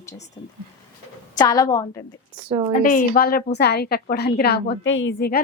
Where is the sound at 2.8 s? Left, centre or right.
Left.